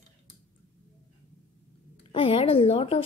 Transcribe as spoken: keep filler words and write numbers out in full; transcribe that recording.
I had a lot of